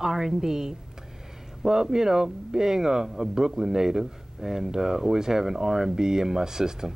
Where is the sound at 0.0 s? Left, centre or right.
Centre.